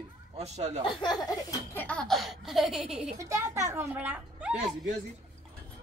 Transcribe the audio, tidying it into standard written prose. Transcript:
ماشاءالله. بیا زیر، بیا زیر.